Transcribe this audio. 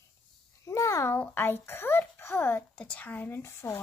Now I could put the time in 4.